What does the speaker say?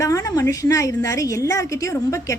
மனுஷனா இருந்தாரு. எல்லார்கிட்டயும் ரொம்ப கெட்ட